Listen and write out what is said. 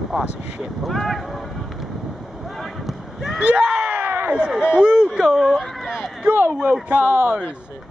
Oh, that's a shit ball. Yes! Wilco! Go on, Wilco!